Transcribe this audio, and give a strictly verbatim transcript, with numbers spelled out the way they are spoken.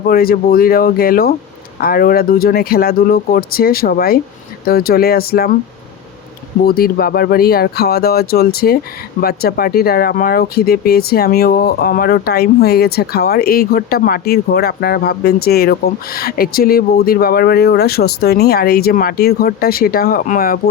তারপরে যে বৌদিরাও গেল, আর ওরা দুজনে খেলাধুলো করছে সবাই। তো চলে আসলাম বৌদির বাবার বাড়ি, আর খাওয়া দাওয়া চলছে বাচ্চা পার্টির। আর আমারও খিদে পেয়েছে, আমিও আমারও টাইম হয়ে গেছে খাওয়ার। এই ঘরটা মাটির ঘর, আপনারা ভাববেন যে এরকম, অ্যাকচুয়ালি বৌদির বাবার বাড়ি ওরা সস্তয়নি। আর এই যে মাটির ঘরটা সেটা।